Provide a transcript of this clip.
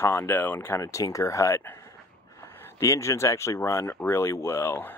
Condo and kind of tinker hut. The engines actually run really well.